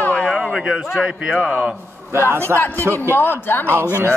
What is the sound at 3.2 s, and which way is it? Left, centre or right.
Speech, left.